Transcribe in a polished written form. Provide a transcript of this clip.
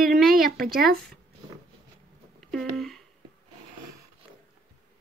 Yapacağız.